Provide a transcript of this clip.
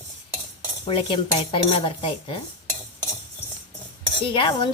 ಒಳ್ಳೆ ಕೆಂಪಾಯ್ತು, ಪರಿಮಳ ಬರ್ತಾಯಿತ್ತು. ಈಗ ಒಂದು.